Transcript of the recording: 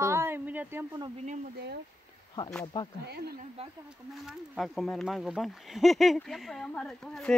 Ay, mira, tiempo nos vinimos de allá. A las vacas. Ahí andan las vacas a comer mango. A comer mango, van. Tiempo vamos a recoger. Sí.